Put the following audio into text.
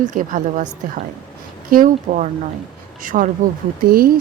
ভালোবাসতে হয়, কেউ পর নয়, সর্বভূতেই।